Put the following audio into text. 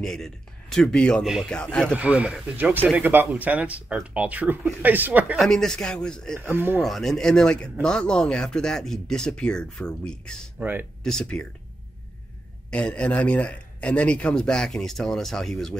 To be on the lookout at the perimeter. The jokes they make about lieutenants are all true, I swear. I mean, this guy was a moron. And then, like, not long after that, he disappeared for weeks. Right. Disappeared. And I mean, and then he comes back and he's telling us how he was with